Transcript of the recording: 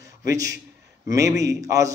which may be asked.